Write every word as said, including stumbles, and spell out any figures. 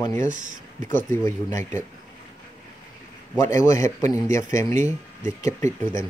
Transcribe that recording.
Years because they were united. Whatever happened in their family, they kept it to themselves.